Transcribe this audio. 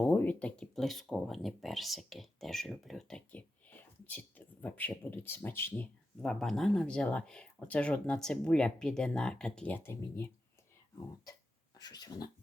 Здорові такі плесковані персики. Теж люблю такі. Ці взагалі будуть смачні. Два банана взяла. Оце ж одна цибуля піде на котлети мені. От. Щось вона.